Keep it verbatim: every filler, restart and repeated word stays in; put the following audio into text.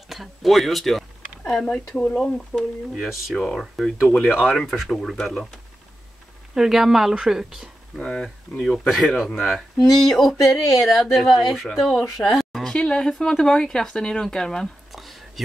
Oj, just ja. Am I too long for you? Yes, you are. Du har ju dålig arm, förstår du, Bella. Är du gammal och sjuk? Nej, nyopererad, nej. Ett Nyopererad, det var ett år sedan. År sedan. Chille, hur får man tillbaka kraften i runkarmen?